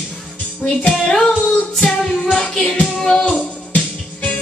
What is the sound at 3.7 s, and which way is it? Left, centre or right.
Music, left.